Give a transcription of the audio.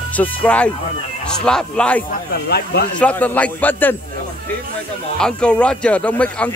Subscribe, slap like, slap the like button. Uncle Roger, don't make Uncle.